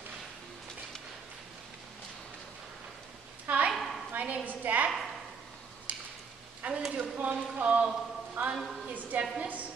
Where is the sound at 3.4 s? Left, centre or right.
Right.